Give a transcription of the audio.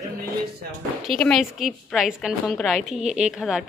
ठीक है, मैं इसकी प्राइस कंफर्म कराई थी, ये 1000।